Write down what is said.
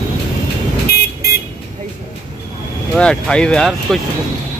28 यार कुछ।